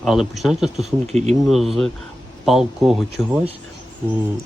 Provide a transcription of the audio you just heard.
Але починаються стосунки іменно з палкого чогось.